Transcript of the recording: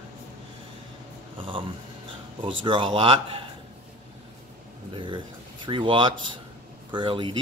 Those draw a lot. They're 3 watts per LED.